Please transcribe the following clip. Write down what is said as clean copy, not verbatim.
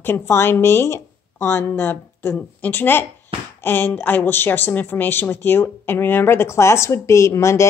You can find me on the internet, and I will share some information with you. And remember, the class would be Monday.